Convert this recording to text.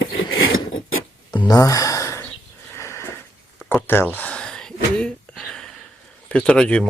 На котел. І 1,5 дюйма.